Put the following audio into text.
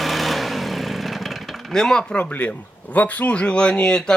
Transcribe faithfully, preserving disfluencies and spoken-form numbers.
Нема проблем. В обслуживании там.